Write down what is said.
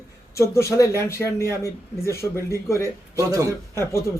14 সালে land share নিয়ে আমি নিজস্ব বিল্ডিং করে প্রথম। হ্যাঁ, প্রথম।